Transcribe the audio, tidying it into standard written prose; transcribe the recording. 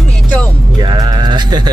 Miền Trung. Dạ.